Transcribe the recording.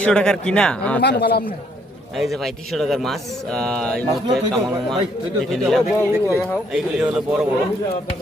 টাকার কিনা। আচ্ছা, আচ্ছা। এই যে 3500 টাকার মাছ এই মুহূর্তে কামাল মামা দেখে নিলাম। এইগুলি হলো বড় বড়।